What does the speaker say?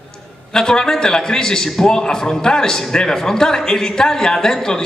Naturalmente la crisi si può affrontare, si deve affrontare e l'Italia ha dentro di